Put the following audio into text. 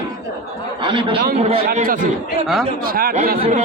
আমি হ্যাঁ? 60।